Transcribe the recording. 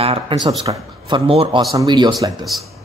and subscribe for more awesome videos like this.